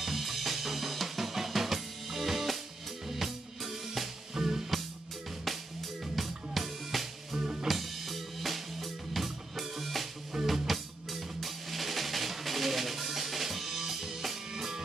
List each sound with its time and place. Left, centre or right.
0.0 s drum kit: centre
3.1 s music: centre
4.4 s music: centre
5.4 s music: centre
7.6 s drum kit: centre
10.3 s music: centre